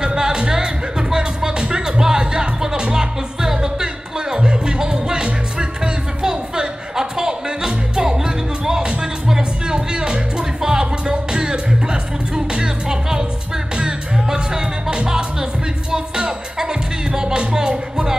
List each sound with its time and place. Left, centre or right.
0.0 s music: centre